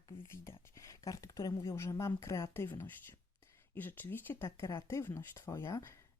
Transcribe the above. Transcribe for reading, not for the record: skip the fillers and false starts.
Widać. Karty, które mówią, że mam kreatywność. I rzeczywiście ta kreatywność Twoja.